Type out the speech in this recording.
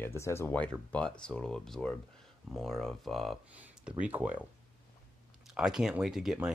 This has a wider butt, so it'll absorb more of the recoil. I can't wait to get my